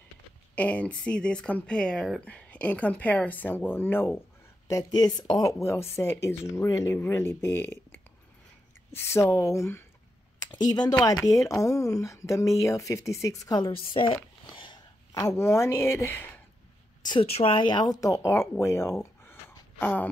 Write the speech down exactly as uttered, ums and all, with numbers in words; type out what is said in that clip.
And see this compared in comparison will know that this Artwell set is really, really big. So even though I did own the Mia fifty-six color set, I wanted to try out the Artwell um,